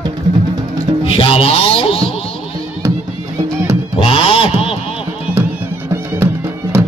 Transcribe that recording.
शाबाश, वाह।